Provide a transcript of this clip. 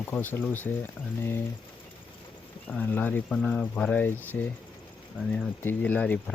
પંખો ચાલુ છે અને આ લારી પણ ભરાય છે અને આ ત્રીજી લારી.